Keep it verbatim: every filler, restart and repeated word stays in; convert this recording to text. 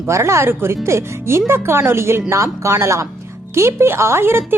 வரலாறு குறித்து இந்த காணொலியில் நாம் காணலாம். கிபி ஆயிரத்தி.